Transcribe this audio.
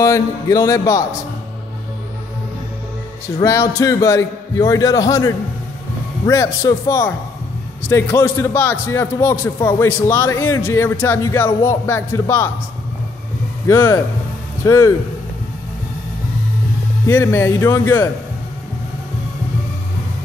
Get on that box. This is round two, buddy. You already done 100 reps so far. Stay close to the box so you don't have to walk so far. Waste a lot of energy every time you got to walk back to the box. Good. 2. Get it, man. You're doing good.